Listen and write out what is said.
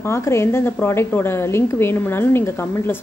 பார்க்குற எந்தெந்த ப்ராடக்ட்டோட லிங்க் வேணும்னாலும் நீங்கள் கமெண்ட்டில்.